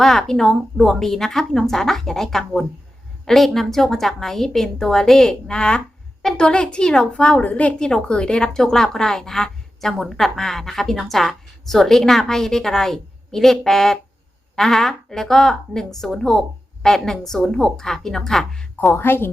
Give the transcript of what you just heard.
ว่าพี่น้องดวงดีนะคะ พี่น้องจ๋านะอย่าได้กังวล เลขนำโชคมาจากไหนเป็นตัวเลขนะคะ เป็นตัวเลขที่เราเฝ้าหรือเลขที่เราเคยได้รับโชคลาภก็ได้นะคะ จะหมุนกลับมานะคะ พี่น้องจ๋าส่วนเลขหน้าไพ่เลขอะไร มีเลข8นะคะ แล้วก็106 8106ค่ะ พี่น้องค่ะ ขอให้เฮง